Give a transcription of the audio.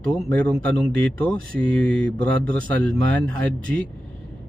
Mayroong tanong dito si Brother Salman Haji.